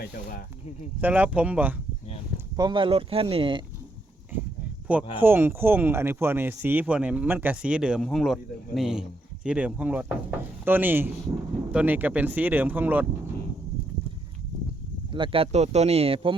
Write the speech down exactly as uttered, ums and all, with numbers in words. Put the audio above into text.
เจ้าว่า สำหรับผมบ่ แม่น ผมว่ารถคันนี้ พวกโค้งโค้งอันนี้พวกนี้สีพวกนี้มันก็สีเดิมของรถนี่ สีเดิมของรถ ตัวนี้ ตัวนี้ก็เป็นสีเดิมของรถ แล้วก็ตัวตัวนี้ผม